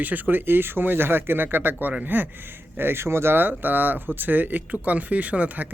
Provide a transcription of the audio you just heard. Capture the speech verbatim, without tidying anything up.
বিশেষ করে এই সময় যারা কেনাকাটা করেন, হ্যাঁ, এই সময় যারা, তারা হচ্ছে একটু কনফিউশনে থাকে।